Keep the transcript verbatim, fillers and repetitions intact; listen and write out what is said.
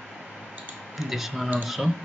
This one also.